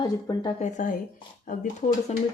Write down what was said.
भाजीत पण टाकायचं आहे. अगदी थोडंसं मीठ.